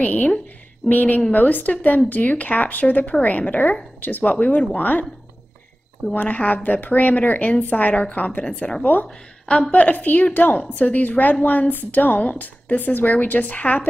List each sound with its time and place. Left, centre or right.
0.0 s a woman's voice: left
6.1 s a woman's voice: left